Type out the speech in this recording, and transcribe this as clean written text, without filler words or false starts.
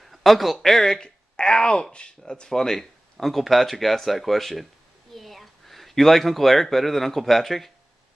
Uncle Eric? Ouch! That's funny. Uncle Patrick asked that question. Yeah. You like Uncle Eric better than Uncle Patrick?